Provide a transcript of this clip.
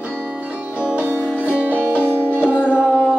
But all